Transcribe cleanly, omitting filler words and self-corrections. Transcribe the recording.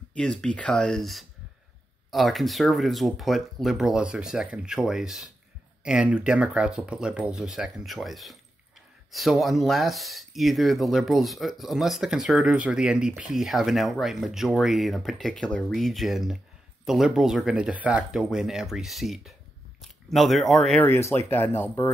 is because Conservatives will put Liberal as their second choice, and New Democrats will put Liberal as their second choice. So unless either the Liberals, unless the Conservatives or the NDP have an outright majority in a particular region, the Liberals are going to de facto win every seat. Now, there are areas like that in Alberta.